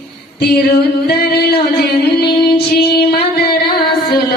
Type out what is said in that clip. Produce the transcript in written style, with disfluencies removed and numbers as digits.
తిరుత్తణిలో జన్మించి మదరాసులో.